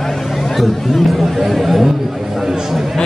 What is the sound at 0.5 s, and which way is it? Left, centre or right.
Speech, centre.